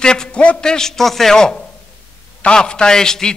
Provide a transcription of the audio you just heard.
Εμπιστευκότες τω Θεώ. Ταύτα εστί.